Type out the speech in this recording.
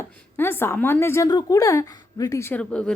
ಸಾಮಾನ್ಯ ಜನರು ಕೂಡ ಬ್ರಿಟಿಷರ.